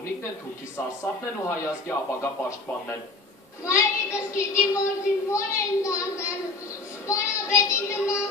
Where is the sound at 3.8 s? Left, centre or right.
Left.